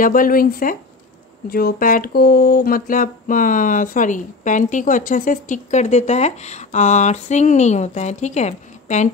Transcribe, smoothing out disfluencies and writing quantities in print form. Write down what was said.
Double wings है जो pad को मतलब सॉरी पैंटी को अच्छा से स्टिक कर देता है और स्विंग नहीं होता है, ठीक है।